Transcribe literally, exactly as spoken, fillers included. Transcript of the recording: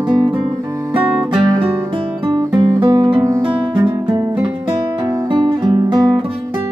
(no speech)